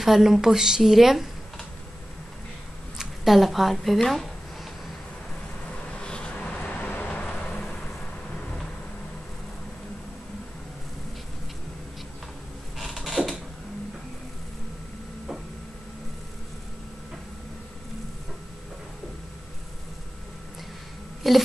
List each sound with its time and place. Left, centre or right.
0.0 s a woman's voice: centre
3.0 s speech: centre
5.9 s a sound: centre
6.3 s vehicle: left
12.7 s a sound: centre
21.2 s speech: centre